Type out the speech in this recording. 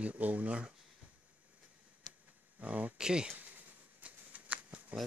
New owner. Okay,